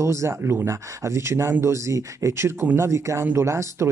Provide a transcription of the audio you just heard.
Luna, avvicinandosi e circumnavigando l'astro.